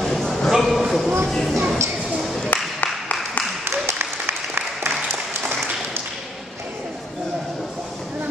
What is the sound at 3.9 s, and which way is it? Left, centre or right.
Applause, right.